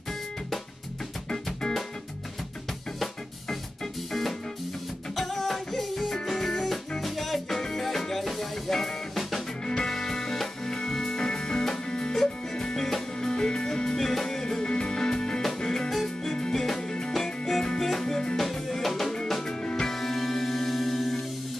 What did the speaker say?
Ah, yeah, yeah, yeah, yeah, yeah, yeah, yeah, yeah, yeah, yeah.